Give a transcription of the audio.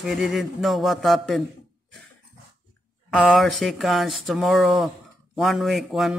We didn't know what happened. Hour, seconds, tomorrow, 1 week, 1